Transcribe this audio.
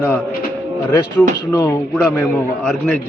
Rest రూమ్స్ను కూడా మేము organise.